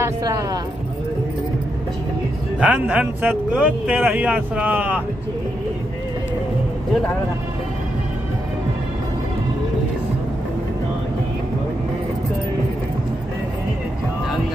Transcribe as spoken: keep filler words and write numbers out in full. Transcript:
आसरा। धन धन सतगुरु तेरा ही आसरा। जो।